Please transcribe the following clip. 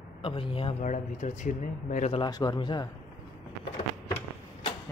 अब यहाँबाट भित्र छिर्ने, बाहिर त लास्ट गर्मी छ।